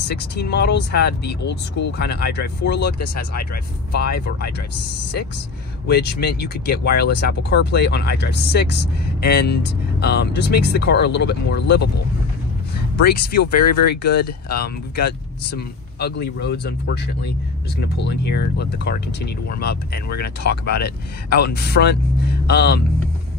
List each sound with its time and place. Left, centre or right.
0.1 s speech: left
5.9 s speech: left
12.9 s speech: left